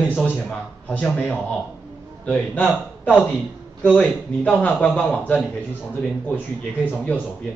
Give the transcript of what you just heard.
你收钱吗？好像没有哦。对，那到底各位，你到他的官方网站，你可以去从这边过去，也可以从右手边。